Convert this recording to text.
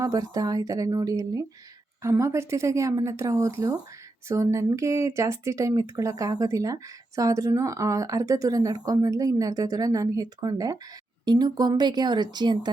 ಬರ್ತಾ ಇದ್ದಾರೆ ನೋಡಿ ಅಲ್ಲಿ. ಅಮ್ಮ ಬರ್ತಿದ್ದಾಗೆ ಅಮ್ಮನ ಹತ್ರ ಹೋದ್ಲು. ಸೊ ನನಗೆ ಜಾಸ್ತಿ ಟೈಮ್ ಎತ್ಕೊಳ್ಳೋಕ್ಕಾಗೋದಿಲ್ಲ. ಸೊ ಆದ್ರೂ ಅರ್ಧ ದೂರ ನಡ್ಕೊಂಬಂದ್ಲು, ಇನ್ನು ಅರ್ಧ ದೂರ ನಾನು ಎತ್ಕೊಂಡೆ. ಇನ್ನು ಗೊಂಬೆಗೆ ಅವ್ರ ಅಜ್ಜಿ ಅಂತ.